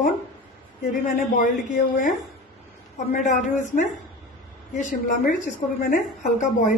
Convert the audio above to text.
ये भी मैंने बॉइल्ड किए हुए हैं। अब मैं डाल रही हूँ इसमें ये शिमला मिर्च, इसको भी मैंने हल्का बॉईल।